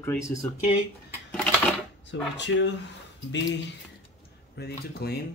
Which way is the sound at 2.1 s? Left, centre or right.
Left.